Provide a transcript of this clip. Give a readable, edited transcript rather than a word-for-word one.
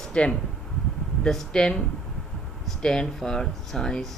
STEM. The STEM stand for science,